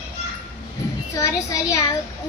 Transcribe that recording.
Sorry sorry.